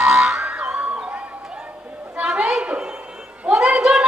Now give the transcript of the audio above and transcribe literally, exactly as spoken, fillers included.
যাবেই তো, ওদের জন্য।